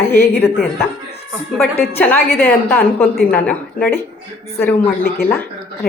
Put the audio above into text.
ಹೇಗಿರುತ್ತೆ ಅಂತ. ಬಟ್ ಚೆನ್ನಾಗಿದೆ ಅಂತ ಅನ್ಕೊತೀನಿ ನಾನು. ನೋಡಿ, ಸರ್ವ್ ಮಾಡಲಿಕ್ಕೆಲ್ಲ.